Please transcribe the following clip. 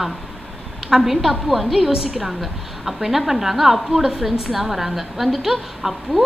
அப்படின்ட்டு அப்பு வந்து யோசிக்கிறாங்க. அப்போ என்ன பண்ணுறாங்க, அப்புவோட ஃப்ரெண்ட்ஸ்லாம் வராங்க. வந்துட்டு அப்பு